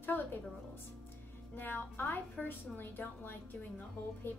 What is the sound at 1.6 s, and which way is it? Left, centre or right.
Speech, left.